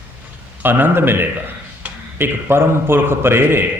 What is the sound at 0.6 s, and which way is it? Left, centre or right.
A man's voice, right.